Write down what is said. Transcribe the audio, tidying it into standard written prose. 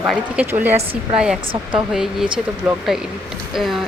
বাড়ি থেকে চলে আসছি প্রায় এক সপ্তাহ হয়ে গিয়েছে, তো ব্লগটা এডিট।